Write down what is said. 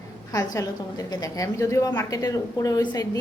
হালচালও তোমাদেরকে দেখাই। আমি যদিও বা মার্কেটের উপরে ওই সাইড দিয়ে।